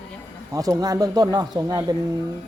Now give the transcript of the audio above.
อ๋อส่งงานเบื้องต้นเนาะส่งงานเป็น